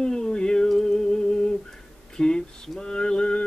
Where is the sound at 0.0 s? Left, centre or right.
Centre.